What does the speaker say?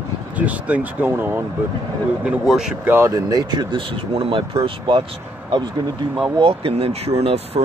Just things going on, but we're going to worship God in nature. This is one of my prayer spots. I was going to do my walk, and then sure enough,